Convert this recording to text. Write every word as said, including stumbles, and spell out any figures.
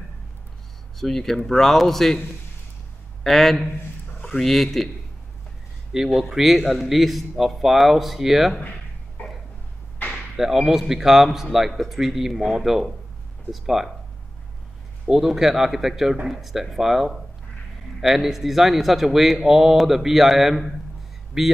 So you can browse it and create it. It will create a list of files here that almost becomes like the three D model, this part. AutoCAD Architecture reads that file, and it's designed in such a way all the B I M, B